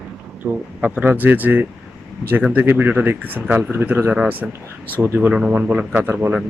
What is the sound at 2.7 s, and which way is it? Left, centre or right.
Speech, right.